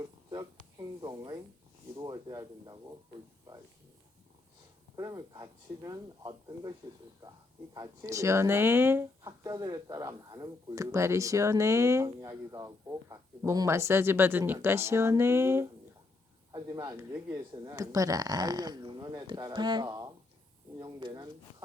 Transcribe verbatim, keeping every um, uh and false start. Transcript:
적 행동의 이루어져야 된다고 볼 수가 있습니다. 그러면 가치는 어떤 것이 있을까? 이 가치에 시원해. 학자들에 따라 많은 분류를 득발이 시원해. 상이하기도 하고 같기도 목 하고 마사지 받으니까 시원해. 합니다. 하지만 여기에서는 득발아. 관련 문헌에 득발. 따라서 인용되는.